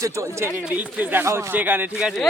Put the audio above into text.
চলছে, reels feels দেখা হচ্ছে এখানে, ঠিক আছে।